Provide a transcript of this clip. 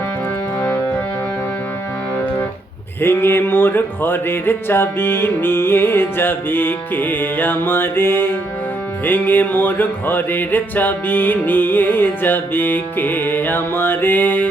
ভেঙে মোর ঘরের চাবি নিয়ে যাবে কে আমারে, ভেঙে মোর ঘরের চাবি নিয়ে যাবে কে আমারে।